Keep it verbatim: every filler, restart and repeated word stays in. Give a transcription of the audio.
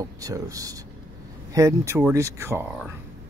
Toast, heading toward his car.